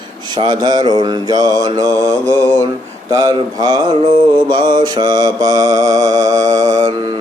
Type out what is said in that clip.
সাধারণ জনগণ তার ভালোবাসা পান।